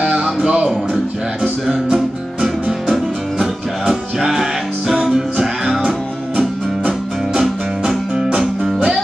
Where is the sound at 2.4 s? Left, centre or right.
Centre.